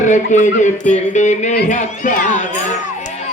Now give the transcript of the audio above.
KG ತಿಂಡಿನೇ ಹೆಚ್ಚಾದ.